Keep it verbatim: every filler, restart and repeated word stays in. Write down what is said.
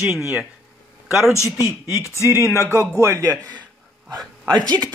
Короче, ты, Екатерина Гоголя. А фиг.